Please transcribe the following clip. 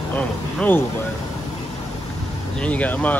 I don't know, but then you got my